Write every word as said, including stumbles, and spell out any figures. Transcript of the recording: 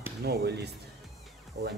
Новый лист.